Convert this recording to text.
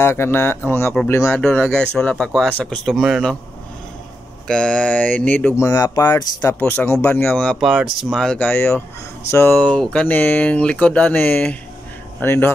Kana mga problemado na guys, wala pa kuha sa customer, no? Kay need og mga parts, tapos ang uban nga mga parts mahal kayo. So kaning likod ani aning duha.